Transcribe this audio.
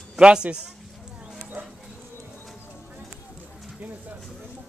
Gracias.